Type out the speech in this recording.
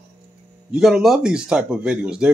You're going to love these type of videos. They're